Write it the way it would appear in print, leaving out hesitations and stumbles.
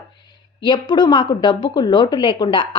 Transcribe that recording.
ఎప్పుడూ మాకు డబ్బుకు లోటు లేకుండా.